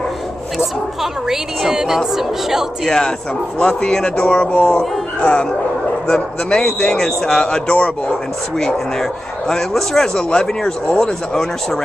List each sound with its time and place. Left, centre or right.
1.3 s a woman's voice: centre
3.5 s a man's voice: centre
8.5 s a man's voice: centre